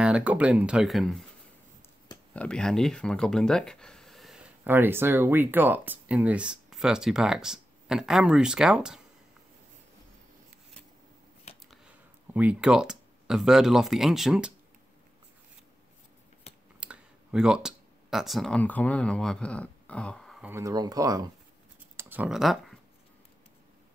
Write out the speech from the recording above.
And a Goblin token. That'd be handy for my Goblin deck. Alrighty, so we got in this first two packs an Amrou Scout. We got a Verdeloth the Ancient. We got, that's an uncommon, I don't know why I put that. Oh, I'm in the wrong pile. Sorry about that.